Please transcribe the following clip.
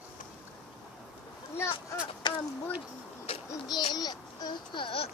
No, again.